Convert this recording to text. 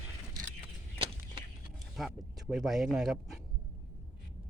ภาพไวๆหน่อยครับ